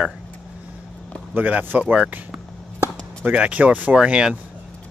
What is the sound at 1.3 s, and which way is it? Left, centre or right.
Speech, right.